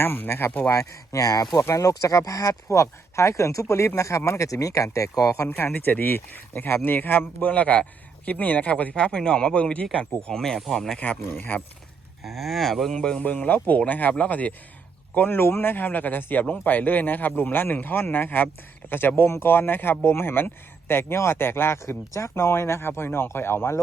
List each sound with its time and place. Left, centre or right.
0.0 s speech: left
0.7 s speech: left
5.5 s speech: left
9.0 s speech: centre
10.9 s speech: left
12.2 s speech: centre
13.2 s speech: left